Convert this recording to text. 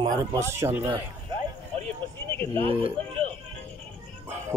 हमारे पास चल रहा है ये।